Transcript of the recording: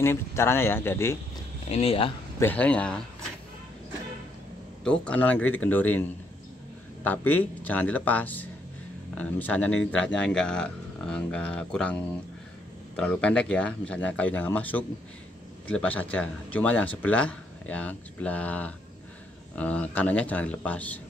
Ini caranya ya. Jadi ini ya behelnya tuh kanan kiri dikendorin, tapi jangan dilepas. Nah, misalnya ini dratnya enggak kurang terlalu pendek ya, misalnya kayunya nggak masuk, dilepas saja. Cuma yang sebelah kanannya jangan dilepas.